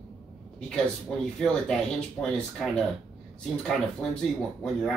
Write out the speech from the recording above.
Because when you feel it, that hinge point is seems kind of flimsy when you're